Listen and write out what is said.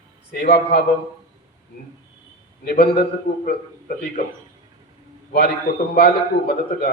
సేవాభావం, నిబద్ధతకు ప్రతీకం. వారి కుటుంబాలకు మద్దతుగా.